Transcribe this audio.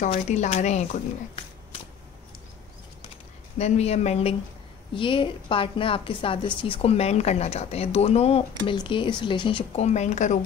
ला रहे हैं खुद में। Then we have mending. ये पार्टनर आपके साथ इस चीज़ को मेंड करना चाहते हैं, दोनों मिलके इस रिलेशनशिप को मेंड करोगे।